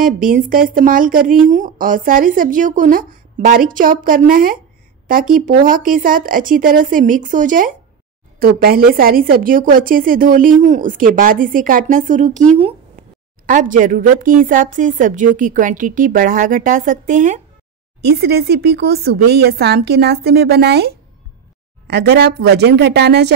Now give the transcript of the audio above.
मैं बीन्स का इस्तेमाल कर रही हूँ और सारी सब्जियों को ना बारीक चॉप करना है ताकि पोहा के साथ अच्छी तरह से मिक्स हो जाए। तो पहले सारी सब्जियों को अच्छे से धो ली हूँ, उसके बाद इसे काटना शुरू की हूँ। आप ज़रूरत के हिसाब से सब्जियों की क्वांटिटी बढ़ा घटा सकते हैं। इस रेसिपी को सुबह या शाम के नाश्ते में बनाएं। अगर आप वजन घटाना